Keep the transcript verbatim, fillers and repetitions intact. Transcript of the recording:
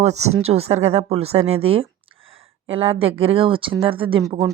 వచ్చింది చూసారు కదా పులుసు అనేది. ఇలా దగ్గరగా వచ్చిన తర్వాత దింపుకుంటే.